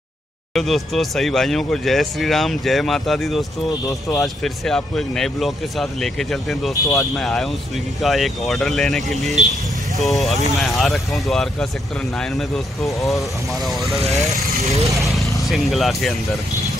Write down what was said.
दोस्तों, सही भाइयों को जय श्री राम, जय माता दी। दोस्तों आज फिर से आपको एक नए ब्लॉग के साथ लेके चलते हैं। दोस्तों आज मैं आया हूँ स्विगी का एक ऑर्डर लेने के लिए। तो अभी मैं आ रखा हूँ द्वारका सेक्टर 9 में दोस्तों, और हमारा ऑर्डर है ये सिंगला के अंदर।